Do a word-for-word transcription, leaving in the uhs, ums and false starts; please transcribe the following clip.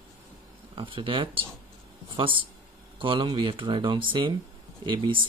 After that, first column we have to write down same A B C.